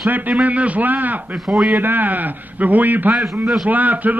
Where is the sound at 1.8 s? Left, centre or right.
Right.